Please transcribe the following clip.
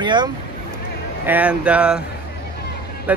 And